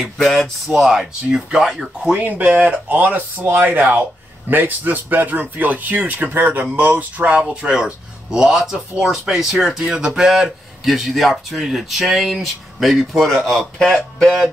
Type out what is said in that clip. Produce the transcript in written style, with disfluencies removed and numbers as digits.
Bed slide. So you've got your queen bed on a slide out. Makes this bedroom feel huge compared to most travel trailers. Lots of floor space here at the end of the bed. Gives you the opportunity to change, maybe put a pet bed.